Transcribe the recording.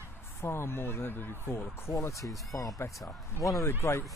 Far more than ever before. The quality is far better. One of the great